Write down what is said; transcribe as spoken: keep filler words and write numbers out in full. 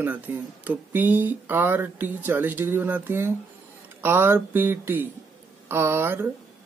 बनाती हैं। तो P R T चालीस डिग्री बनाती हैं, R P T R.